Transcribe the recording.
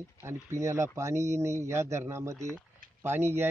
आणि पिण्याला पाणीही नाही. या धरणामध्ये पाणी या.